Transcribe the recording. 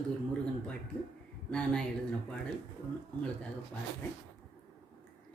முருகன் பாட்டு நானாக எழுதின பாடல் உங்களுக்காக பாடுறேன்.